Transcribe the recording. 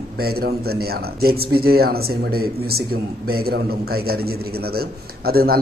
Background തന്നെയാണ്. ജേക്സ് ബിജോയാണ് സിനിമയുടെ മ്യൂസിക്കും ബാക്ക്ഗ്രൗണ്ടും കൈകാര്യം ചെയ്തിരിക്കുന്നത്. അത് നല്ല